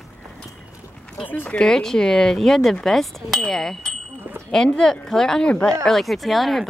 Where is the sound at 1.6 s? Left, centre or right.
Centre.